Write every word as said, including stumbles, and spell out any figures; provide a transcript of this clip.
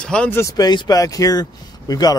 Tons of space back here. We've got